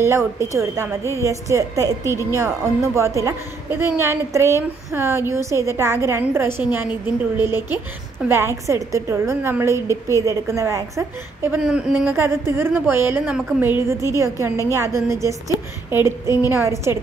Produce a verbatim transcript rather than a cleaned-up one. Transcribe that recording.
എല്ലാം ഒട്ടിച്ചു കൊടുത്താൽ മതി. ജസ്റ്റ് തിരിഞ്ഞോ ഒന്നും പോകത്തില്ല. ഇത് ഞാൻ ഇത്രയും യൂസ് ചെയ്തിട്ട് ആകെ രണ്ട് പ്രാവശ്യം ഞാൻ ഇതിന്റെ ഉള്ളിലേക്ക് വാക്സ് എടുത്തിട്ടുള്ളൂ, നമ്മൾ ഈ ഡിപ്പ് ചെയ്തെടുക്കുന്ന വാക്സ്. ഇപ്പം നിങ്ങൾക്കത് തീർന്നു പോയാലും നമുക്ക് മെഴുകുതിരിയൊക്കെ ഉണ്ടെങ്കിൽ അതൊന്ന് ജസ്റ്റ് എടുത്ത് ഇങ്ങനെ ഉരച്ചെടുത്ത്.